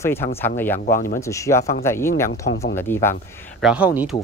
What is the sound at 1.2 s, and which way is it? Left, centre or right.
Speech, centre.